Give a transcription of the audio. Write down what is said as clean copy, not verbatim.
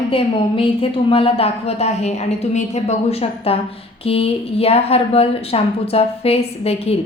Demo मी इथे तुम्हाला दाखवत आहे आणि तुम्ही इथे बघू शकता की या हर्बल शॅम्पूचा फेस देखील.